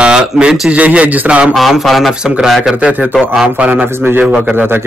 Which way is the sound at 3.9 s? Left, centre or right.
Right.